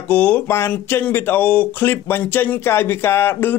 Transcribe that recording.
គោបានចេញវីដេអូឃ្លីបបញ្ចេញកាយវិការឌឺ។